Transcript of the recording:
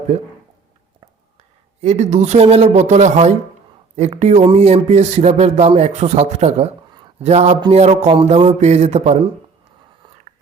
এটি 200 ml এর বোতলে হয়। একটি ওমি এমপিএস সিরাপের দাম 107 টাকা, যা আপনি আরও কম দামেও পেয়ে যেতে পারেন।